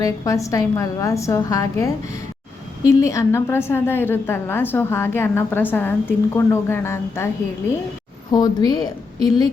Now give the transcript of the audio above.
Breakfast time ಅಲ್ವಾ, so ಹಾಗೆ ಇಲ್ಲಿ ಅನ್ನಪ್ರಸಾದ ಇರುತ್ತಲ್ವ, ಸೊ ಹಾಗೆ ಅನ್ನಪ್ರಸಾದ ತಿನ್ಕೊಂಡು ಹೋಗೋಣ ಅಂತ ಹೇಳಿ ಹೋದ್ವಿ. ಇಲ್ಲಿ.